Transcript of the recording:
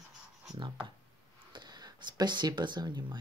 на B. Спасибо за внимание.